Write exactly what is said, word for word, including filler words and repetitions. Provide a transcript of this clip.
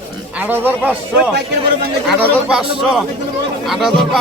আট হাজার পাঁচশো, আট হাজার পাঁচশো, আট হাজার।